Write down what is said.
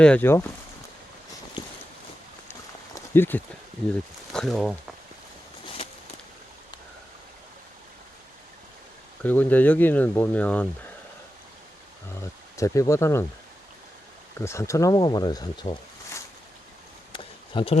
해야죠. 이렇게 커요. 그리고 이제 여기는 보면 제피보다는 그 산초나무가 많아요. 산초. 산초는.